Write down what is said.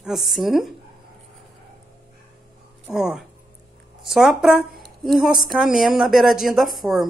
Assim. Ó. Só pra enroscar mesmo na beiradinha da forma.